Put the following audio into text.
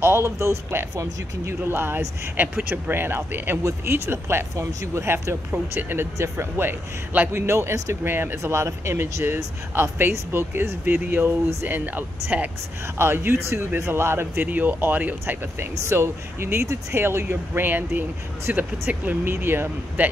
All of those platforms you can utilize and put your brand out there. And with each of the platforms, you would have to approach it in a different way. Like we know Instagram is a lot of images, Facebook is videos and text, YouTube is a lot of video, audio type of things. So you need to tailor your branding to the particular medium that